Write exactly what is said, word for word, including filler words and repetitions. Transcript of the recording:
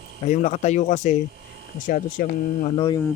Ay, yung nakatayo kasi, masyado siyang ano, yung.